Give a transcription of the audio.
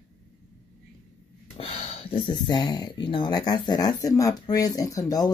This is sad. You know, like I said, I send my prayers and condolences.